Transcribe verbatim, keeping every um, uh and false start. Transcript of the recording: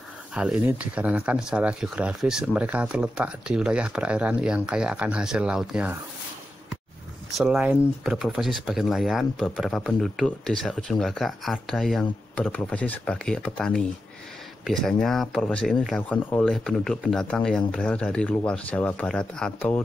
Hal ini dikarenakan secara geografis mereka terletak di wilayah perairan yang kaya akan hasil lautnya. Selain berprofesi sebagai nelayan, beberapa penduduk Desa Ujung Gagak ada yang berprofesi sebagai petani. Biasanya profesi ini dilakukan oleh penduduk pendatang yang berasal dari luar Jawa Barat atau